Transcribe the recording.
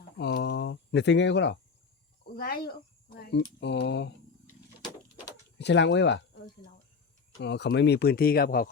อ๋อเดี๋ยวทิ้งไงก็หรอ ไง อ๋อฉลางไว้ว่ะ เออเรา อ๋อเขาไม่มีพื้นที่ครับเขา